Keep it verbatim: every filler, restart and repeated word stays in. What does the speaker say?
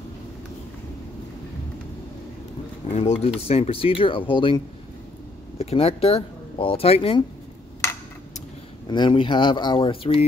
And we'll do the same procedure of holding the connector while tightening. And then we have our three.